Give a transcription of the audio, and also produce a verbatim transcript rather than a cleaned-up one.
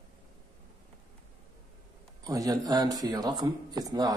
وهي الآن في رقم اثني.